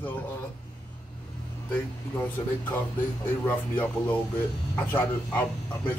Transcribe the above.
So they, you know what I'm saying, they cuffed, they roughed me up a little bit. I make